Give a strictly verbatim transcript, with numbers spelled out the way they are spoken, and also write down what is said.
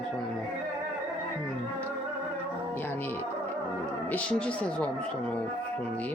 Sonu mu? Hmm. Yani beşinci sezon sonu olsun diyeyim.